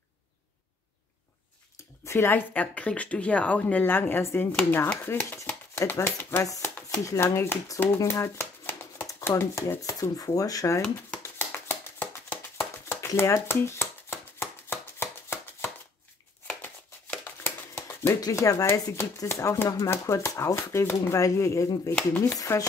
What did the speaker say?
Vielleicht kriegst du hier auch eine lang ersehnte Nachricht. Etwas, was sich lange gezogen hat, kommt jetzt zum Vorschein. Klärt dich. Möglicherweise gibt es auch noch mal kurz Aufregung, weil hier irgendwelche Missverständnisse